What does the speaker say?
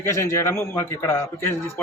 Application చేయడము, మాకు ఇక్కడ అప్లికేషన్ తీసుకోవడం.